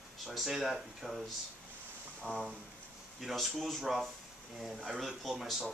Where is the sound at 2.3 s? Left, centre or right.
Left.